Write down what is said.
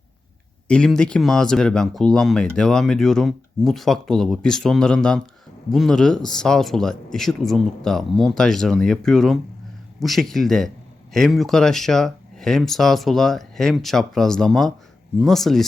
Elimdeki malzemeleri ben kullanmaya devam ediyorum. Mutfak dolabı pistonlarından bunları sağa sola eşit uzunlukta montajlarını yapıyorum. Bu şekilde hem yukarı aşağı hem sağa sola hem çaprazlama nasıl